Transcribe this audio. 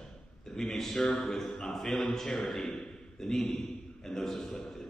That we may serve with unfailing charity the needy and those afflicted.